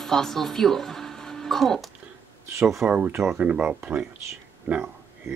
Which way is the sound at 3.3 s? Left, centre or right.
Right.